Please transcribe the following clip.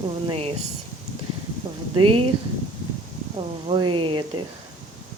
Вниз. Вдих, видих.